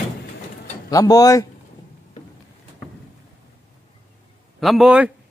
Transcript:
Lamboi. Lamboi.